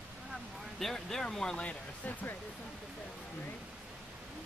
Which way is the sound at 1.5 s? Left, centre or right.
Left.